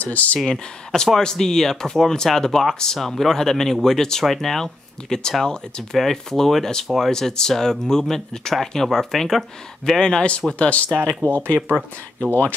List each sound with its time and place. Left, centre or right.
0.0 s speech: left
0.5 s speech: centre
10.6 s speech: left
11.0 s speech: centre
11.2 s speech: left